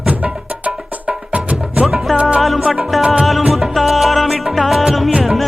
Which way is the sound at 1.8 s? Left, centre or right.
Centre.